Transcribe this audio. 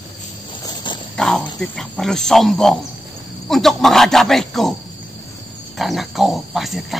Kau tidak perlu sombong untuk menghadapiku, karena kau pasti